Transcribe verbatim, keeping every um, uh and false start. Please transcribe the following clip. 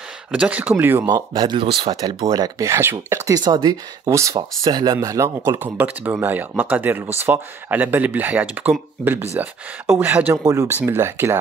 رجعت لكم اليوم بهذه الوصفة تاع البوراك بحشو اقتصادي، وصفه سهلة مهله. نقول لكم برك تبعوا معايا مقادير الوصفة، على بالي بلي حيعجبكم بالبزاف. أول حاجة نقولوا بسم الله كالعادة.